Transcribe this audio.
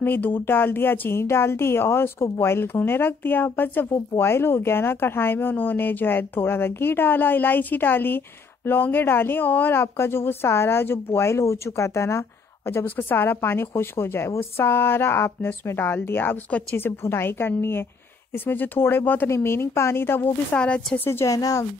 में दूध डाल दिया, चीनी डाल दी और उसको बॉयल होने रख दिया। बस जब वो बॉयल हो गया ना, कढ़ाई में उन्होंने जो है थोड़ा सा घी डाला, इलायची डाली, लौंगे डाली और आपका जो वो सारा जो बॉयल हो चुका था ना, और जब उसका सारा पानी खुश्क हो जाए वो सारा आपने उसमें डाल दिया। अब उसको अच्छे से भुनाई करनी है। इसमें जो थोड़े बहुत रिमेनिंग पानी था वो भी सारा अच्छे से जो है ना।